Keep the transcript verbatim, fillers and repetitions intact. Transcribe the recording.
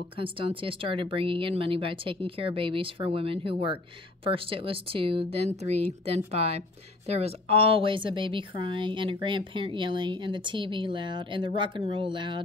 Constancia started bringing in money by taking care of babies for women who worked. First it was two, then three, then five. There was always a baby crying and a grandparent yelling and the T V loud and the rock and roll loud.